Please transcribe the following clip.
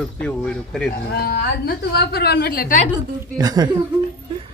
પીવું પડ્યું ખરી. આજ નતું વાપરવાનું એટલે ટાઢું દૂધ પીવું.